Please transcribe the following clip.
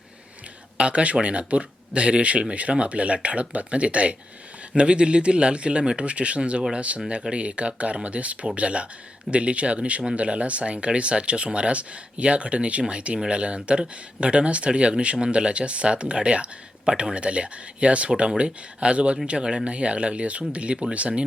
आकाशवाणी नागपूर, धैर्यशील मेश्राम आपल्याला ठळक बातम्या देत आहे. नवी दिल्लीतील लाल किल्ला मेट्रो स्टेशनजवळ आज संध्याकाळी एका कारमध्ये स्फोट झाला. दिल्लीच्या अग्निशमन दलाला सायंकाळी 7च्या सुमारास या घटनेची माहिती मिळाल्यानंतर घटनास्थळी अग्निशमन दलाच्या 7 गाड्या पाठवण्यात आल्या. या स्फोटामुळे आजूबाजूच्या गाड्यांनाही आग लागली असून दिल्ली पोलिसांनी.